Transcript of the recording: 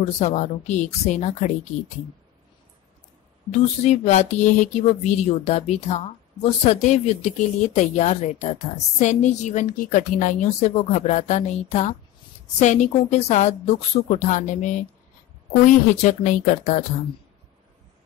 घुड़सवारों की एक सेना खड़ी की थी। दूसरी बात यह है कि वह वीर योद्धा भी था। वो सदैव युद्ध के लिए तैयार रहता था। सैन्य जीवन की कठिनाइयों से वो घबराता नहीं था। सैनिकों के साथ दुख सुख उठाने में कोई हिचक नहीं करता था।